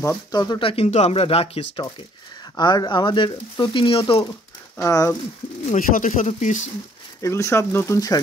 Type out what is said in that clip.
ততটা কিন্তু আমরা রাখি স্টকে। আর আমাদের প্রতিনিয়ত শত শত পিস, এগুলো সব নতুন শাড়ি।